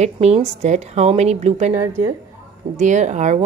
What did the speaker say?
It means that how many blue pen are there? There are